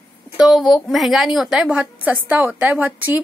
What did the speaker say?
तो वो महंगा नहीं होता है, बहुत सस्ता होता है, बहुत चीप।